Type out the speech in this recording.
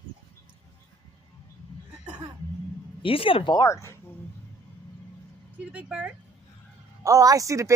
He's gonna bark. See the big bird? Oh, I see the big.